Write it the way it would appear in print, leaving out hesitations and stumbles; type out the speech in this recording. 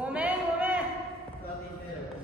ごめんごめん。